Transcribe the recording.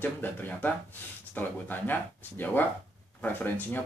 Dan ternyata setelah gue tanya, si Jawa referensinya.